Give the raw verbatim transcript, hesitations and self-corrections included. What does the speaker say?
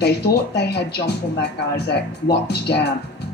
They thought they had John Paul MacIsaac locked down.